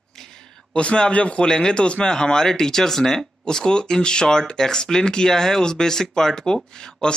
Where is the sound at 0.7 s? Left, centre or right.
Left.